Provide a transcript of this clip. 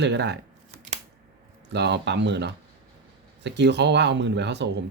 เลยก็ได้ เราเอาปั๊มมือเนาะ skill เขาว่าเอามือไปเข้า soul ผม